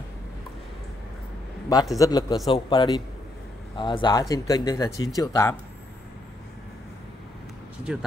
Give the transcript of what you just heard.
Bát thì rất lực là sâu, Paradigm. Giá trên kênh đây là 9 triệu 8. 9 triệu.